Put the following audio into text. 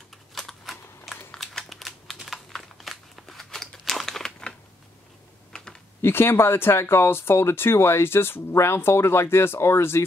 You can buy the TacGauze folded two ways, just round folded like this or Z